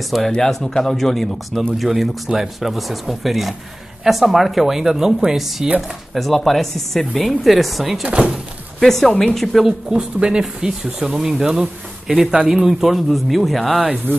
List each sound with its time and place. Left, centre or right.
0.3 s speech: centre
2.0 s speech: centre
8.0 s speech: right
8.7 s speech: centre
9.7 s speech: centre